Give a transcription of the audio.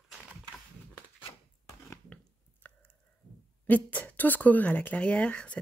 Vite, tous coururent à la clairière.